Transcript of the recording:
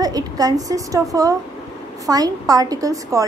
It consists of a fine particles called